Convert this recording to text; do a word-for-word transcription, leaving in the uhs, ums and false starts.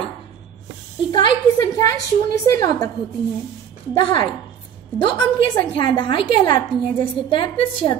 इकाई की संख्याएं शून्य से नौ तक होती हैं। दहाई, दो अंकीय संख्याएं दहाई कहलाती हैं, जैसे तैंतीस छिहत्तर।